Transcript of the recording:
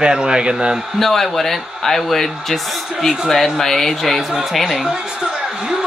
Bandwagon then. No, I wouldn't. I would just be glad my AJ is retaining.